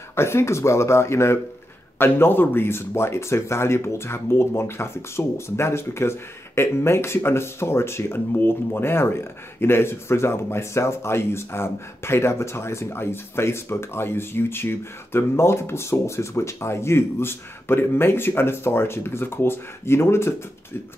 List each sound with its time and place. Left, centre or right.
0.1 s speech: left